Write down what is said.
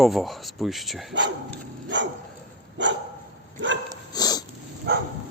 Spójrzcie.